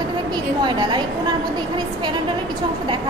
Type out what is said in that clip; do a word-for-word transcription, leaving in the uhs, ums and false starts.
থাকবে ইথময়েডাল, আর এই কোনার মধ্যে এখানে স্ফেনয়েডালের কিছু অংশ দেখা।